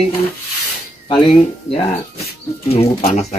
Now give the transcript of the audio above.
Kan paling ya nunggu panas lagi.